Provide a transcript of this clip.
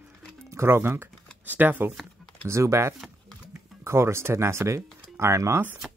Croagunk, Stufful, Zubat, Colress Tenacity, Iron Moth,